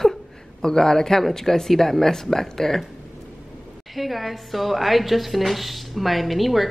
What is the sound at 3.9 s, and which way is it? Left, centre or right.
Speech, centre.